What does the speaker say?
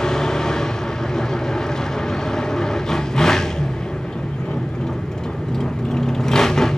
(no speech)